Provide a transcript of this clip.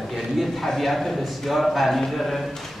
یعنی یه طبیعت بسیار غنی داره.